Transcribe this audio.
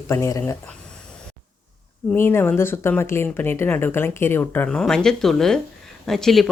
பண்ணிடுங்க. மீனை வந்து சுத்தமாக க்ளீன் பண்ணிவிட்டு நடுவுக்கெல்லாம் கீறி விட்டுறணும். மஞ்சத்தூள், சில்லி.